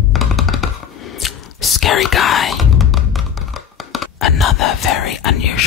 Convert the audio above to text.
Scary guy. Another very unusual.